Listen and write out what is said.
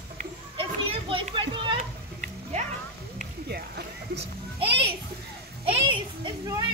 Is he your boyfriend, Nora? Yeah. Yeah. Ace! Ace! Is Nora